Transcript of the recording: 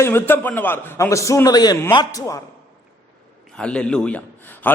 யுத்தம் பண்ணுவார், அவங்க சூழ்நிலையை மாற்றுவார். அல்லேலூயா.